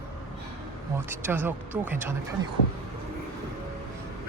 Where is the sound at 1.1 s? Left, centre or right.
Centre.